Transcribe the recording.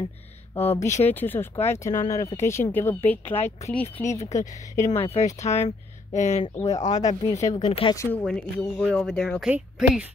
Be sure to subscribe, turn on notification, give a big like, please, please, because it is my first time. And with all that being said, we're gonna catch you when you go over there, okay? Peace.